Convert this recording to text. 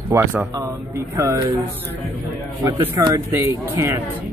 Why so? Because with this card, they can't.